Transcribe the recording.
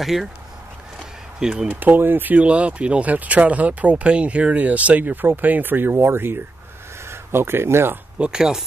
Here is when you pull in, fuel up, you don't have to try to hunt propane. Here it is. Save your propane for your water heater. Okay, now look how